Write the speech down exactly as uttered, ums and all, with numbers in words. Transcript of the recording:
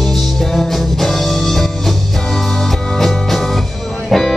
して。